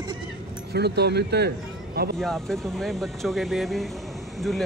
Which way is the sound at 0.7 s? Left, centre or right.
Right.